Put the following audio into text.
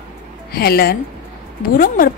Helen, burung.